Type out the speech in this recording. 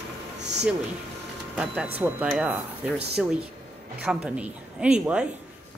Silly, but that's what they are. They're a silly company. Anyway.